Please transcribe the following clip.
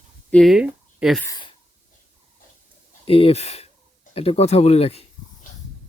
AF, AF একটা কথা বলে রাখি।